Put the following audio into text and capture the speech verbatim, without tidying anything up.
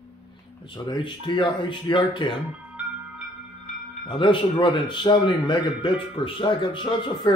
It's at H D R ten. Now this is running seventy megabits per second, so it's a fairly